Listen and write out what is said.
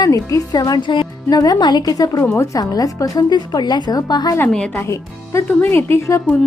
नितीश चव्हाणच्या नव्या मालिकेचा प्रोमो चांगलाच पसंतीस पडल्याचं पाहायला मिळत आहे. तर तुम्ही नितीशला पुन्हा